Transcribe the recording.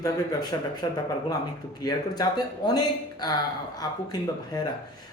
ব্যবসার ব্যাপারগুলো আমি একটু ক্লিয়ার করি, যাতে অনেক আপু কিংবা ভাইয়েরা।